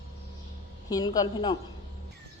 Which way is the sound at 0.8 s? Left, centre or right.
Centre.